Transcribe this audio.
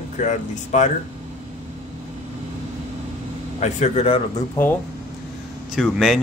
Creality Spyder. I figured out a loophole to